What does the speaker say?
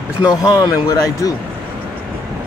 There's no harm in what I do.